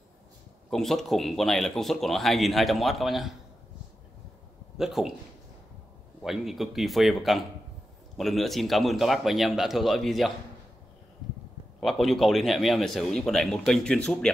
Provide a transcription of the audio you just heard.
Công suất khủng con này là công suất của nó 2200W các bác nhá. Rất khủng. Quánh thì cực kỳ phê và căng. Một lần nữa xin cảm ơn các bác và anh em đã theo dõi video. Các bác có nhu cầu liên hệ với em để sở hữu những con đẩy một kênh chuyên súp đẹp.